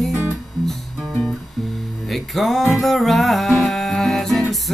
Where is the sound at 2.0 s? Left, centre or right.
Centre.